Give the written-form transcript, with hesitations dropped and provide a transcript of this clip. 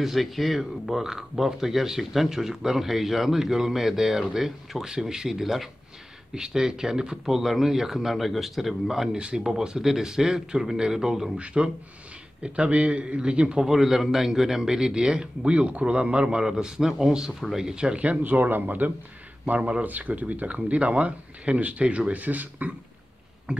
Zeki, bak bu hafta gerçekten çocukların heyecanı görülmeye değerdi. Çok sevinçliydiler. İşte kendi futbollarını yakınlarına gösterebilme, annesi, babası, dedesi tribünleri doldurmuştu. Tabii ligin favorilerinden Gönen Belediye bu yıl kurulan Marmara Adası'nı 10-0'la geçerken zorlanmadı. Marmara Adası kötü bir takım değil ama henüz tecrübesiz.